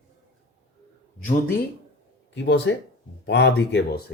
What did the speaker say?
যদি কি বসে? বাঁ দিকে বসে।